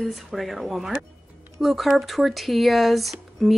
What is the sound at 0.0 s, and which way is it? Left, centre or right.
Speech, centre.